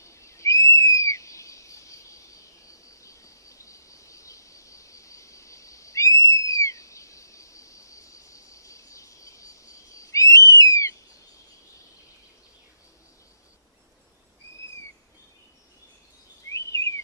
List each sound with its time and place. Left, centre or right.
0.0 s owl: left
2.7 s cricket: left
16.5 s bird vocalization: left